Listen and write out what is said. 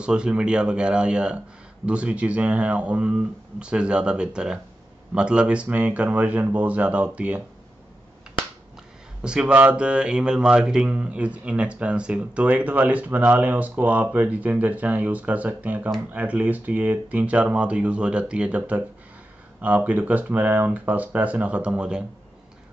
Social media वगैरह या दूसरी चीज़ें हैं उनसे ज़्यादा बेहतर है। मतलब इसमें कन्वर्जन बहुत ज़्यादा होती है। उसके बाद email marketing is inexpensive. तो एक दफ़ा लिस्ट बना लें, उसको आप जितनी देर चाहें यूज़ कर सकते हैं। कम एटलीस्ट ये 3-4 माह तो यूज़ हो जाती है, जब तक आपके जो कस्टमर हैं उनके पास पैसे ना ख़त्म हो जाएं।